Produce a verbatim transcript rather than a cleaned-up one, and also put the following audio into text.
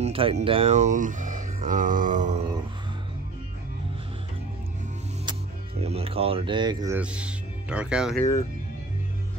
Tighten down. Uh, I think I'm gonna call it a day because it's dark out here.